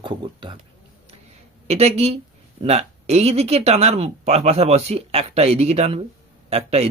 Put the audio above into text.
করতে হবে। এটা কি না, এই দিকে টানার পাশাপাশি একটা এদিকে টানবে, একটা।